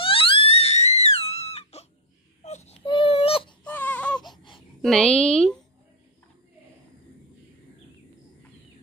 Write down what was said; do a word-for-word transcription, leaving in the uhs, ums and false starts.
नहीं।